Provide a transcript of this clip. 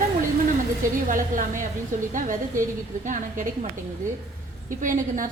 மூலியமாக நம்ம இந்த செடியை வளர்க்கலாமே அப்படின்னு சொல்லி தான் விதை தேடிக்கிட்டு இருக்கேன். ஆனால் கிடைக்க மாட்டேங்குது. இப்போ எனக்கு.